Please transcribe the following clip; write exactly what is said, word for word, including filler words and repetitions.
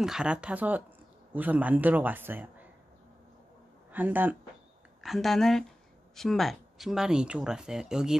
갈아타서 우선 만들어 왔어요. 한 단, 한 단을 신발, 신발은 이쪽으로 왔어요. 여기.